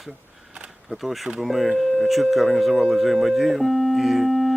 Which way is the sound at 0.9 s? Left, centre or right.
Centre.